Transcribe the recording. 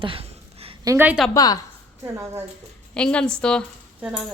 ಹೆಂಗಾಯ್ತು ಹಬ್ಬ? ಚೆನ್ನಾಗಾಯ್ತು. ಹೆಂಗನ್ಸ್ತು? ಚೆನ್ನಾಗಿ.